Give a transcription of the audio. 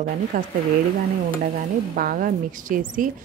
కానీ కాస్త వేడిగానే ఉండగానే బాగా మిక్స్ చేసి.